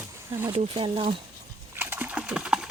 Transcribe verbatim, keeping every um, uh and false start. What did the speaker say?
มาดูแฟนเรา